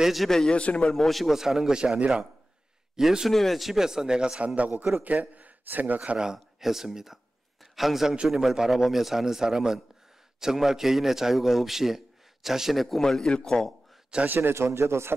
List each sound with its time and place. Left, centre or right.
0.0 s a man's voice: centre
0.3 s a man's voice: centre
0.6 s speech: left
0.9 s a man's voice: centre
1.3 s a man's voice: centre
3.0 s a man's voice: centre
3.3 s a man's voice: centre
4.6 s a man's voice: right
6.1 s a man's voice: centre
14.2 s a man's voice: right
14.5 s a man's voice: right